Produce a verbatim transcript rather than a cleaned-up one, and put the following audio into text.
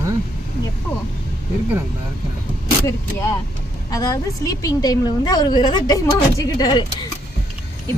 எப்போ? இருக்கிறேன், இருக்கிறேன். இப்ப இருக்கியா? அதாவது ஸ்லீப்பிங் டைம்ல வந்து அவர் விரத டைமா வச்சுக்கிட்டாரு.